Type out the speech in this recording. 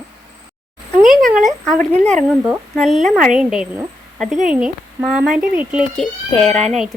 അങ്ങനെ ഞങ്ങൾ അവിടെ നിന്ന് ഇറങ്ങുമ്പോൾ നല്ല മഴയുണ്ടായിരുന്നു. അത് കഴിഞ്ഞ് മാമാന്റെ വീട്ടിലേക്ക് കയറാനായിട്ട്.